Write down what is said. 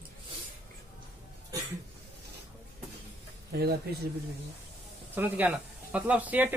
एक बार फिर से रिपीट कीजिए। समझ गया ना? मतलब सेट।